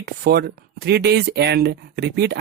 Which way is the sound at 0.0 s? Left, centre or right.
Right.